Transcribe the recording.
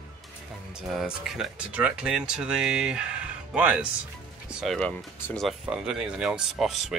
And it's connected directly into the wires. So as soon as I don't think there's any off switch.